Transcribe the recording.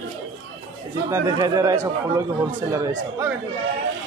जितना दिखाई दे रहा है सब फूलों के होलसेलर है सब।